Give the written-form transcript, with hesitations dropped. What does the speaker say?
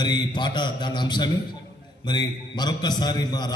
మరి ఈ పాట దాని అంశమే. మరి మరొక్కసారి మా.